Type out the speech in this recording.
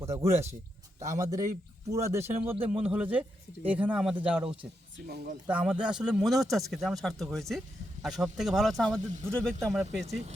কোথাও ঘুরে আসি। তা আমাদের এই পুরো দেশের মধ্যে মনে হলো যে এখানে আমাদের যাওয়াটা উচিত। তা আমাদের আসলে মনে হচ্ছে আজকে যে আমরা সার্থক হয়েছি। আর সব থেকে ভালো হচ্ছে আমাদের দুটো ব্যক্তি আমরা পেয়েছি।